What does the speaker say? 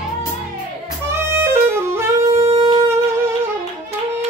(no speech)